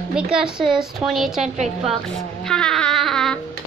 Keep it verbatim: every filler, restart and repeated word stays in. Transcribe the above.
Because it's twentieth Century Fox. Ha ha ha ha.